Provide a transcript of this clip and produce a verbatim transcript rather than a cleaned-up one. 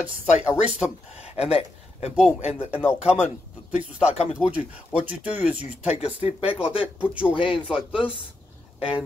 Say arrest him, and that, and boom, and, and they'll come in. The police will start coming towards you. What you do is you take a step back like that, put your hands like this, and.